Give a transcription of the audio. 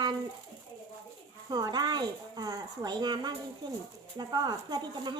าร ห่อได้ สวยงามมากยิ่งขึ้น แล้วก็เพื่อที่จะไม่ให้